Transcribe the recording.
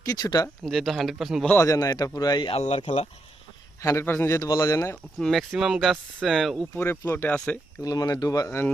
কিছুটা, যেহেতু 100% বলা যায় না, এটা পুরাই আল্লাহর খেলা, 100% যেহেতু বলা যায় না, ম্যাক্সিমাম গাছ উপরে প্লটে আছে, এগুলো মানে ডোবা।